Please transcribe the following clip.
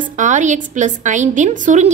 6x plus 5இன் சுருங்கிய.